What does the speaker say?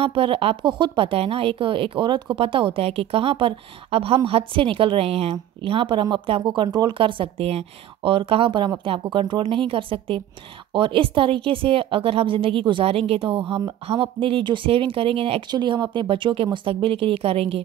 पर आपको ख़ुद पता है ना, एक औरत को पता होता है कि कहाँ पर अब हम हद से निकल रहे हैं, यहाँ पर हम अपने आप को कंट्रोल कर सकते हैं और कहाँ पर हम अपने आप को कंट्रोल नहीं कर सकते। और इस तरीके से अगर हम ज़िंदगी गुजारेंगे तो हम अपने लिए जो सेविंग करेंगे ना, एक्चुअली हम अपने बच्चों के मुस्तकबिल के लिए करेंगे।